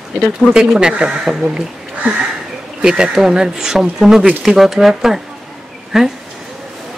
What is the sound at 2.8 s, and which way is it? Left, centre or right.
Speech, centre.